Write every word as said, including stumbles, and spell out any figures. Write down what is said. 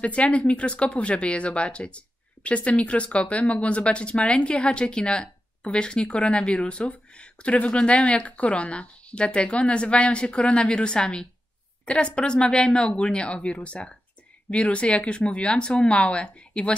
Specjalnych mikroskopów, żeby je zobaczyć. Przez te mikroskopy mogą zobaczyć maleńkie haczyki na powierzchni koronawirusów, które wyglądają jak korona. Dlatego nazywają się koronawirusami. Teraz porozmawiajmy ogólnie o wirusach. Wirusy, jak już mówiłam, są małe i